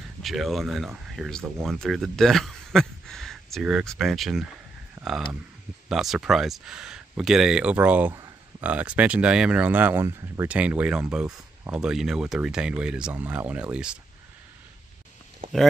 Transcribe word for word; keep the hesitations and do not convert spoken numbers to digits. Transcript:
Gel, and then here's the one through the denim. Zero expansion. Um, not surprised. We get a overall uh, expansion diameter on that one, retained weight on both, although you know what the retained weight is on that one at least. All right.